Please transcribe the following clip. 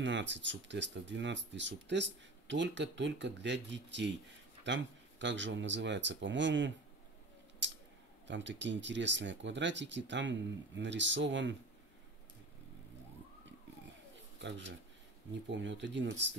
12 субтестов. 12 субтест только-только для детей. Там, как же он называется, по-моему, там такие интересные квадратики. Там нарисован, как же, не помню, вот 11